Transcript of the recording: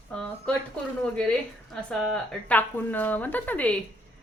Cut करून वगैरे असा टाकून म्हणतात ना ते.